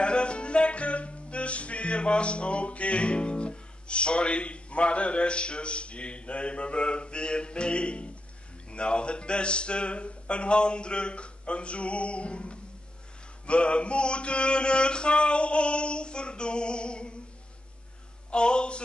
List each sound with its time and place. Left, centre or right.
0.0 s music: left
8.6 s speech: left
18.3 s speech: left